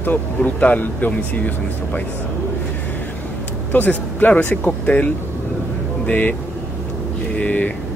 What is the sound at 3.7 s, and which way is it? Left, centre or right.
Speech, left.